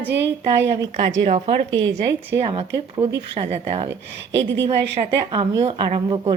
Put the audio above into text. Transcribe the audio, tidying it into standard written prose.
তাই আমি কাজের অফার পেয়ে যাই যে আমাকে প্রদীপ সাজাতে হবে। এই দিদিভাইয়ের সাথে আমিও আরম্ভ করি।